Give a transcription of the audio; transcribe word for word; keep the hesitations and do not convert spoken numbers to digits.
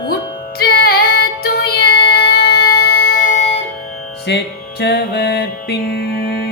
உற்ற துயர். செற்றவர் பின்.